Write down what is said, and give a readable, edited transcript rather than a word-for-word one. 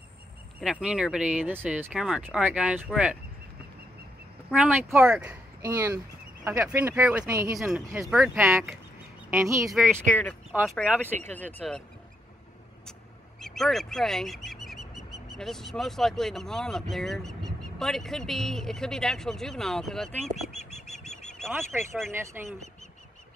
Good afternoon, everybody. This is Karen March. All right, guys, we're at Round Lake Park, and I've got Freedom the Parrot with me. He's in his bird pack, and he's very scared of osprey, obviously, because it's a bird of prey. Now, this is most likely the mom up there, but it could be the actual juvenile, because I think the osprey started nesting.